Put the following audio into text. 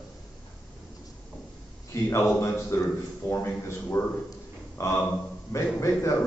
key elements that are informing this work. Make that.